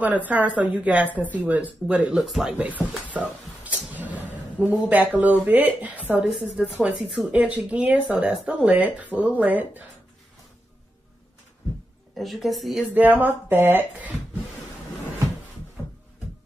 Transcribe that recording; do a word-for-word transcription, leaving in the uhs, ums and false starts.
Gonna turn so you guys can see what, what it looks like basically. So we'll move back a little bit. So this is the twenty-two inch again. So that's the length, full length. As you can see, it's down my back.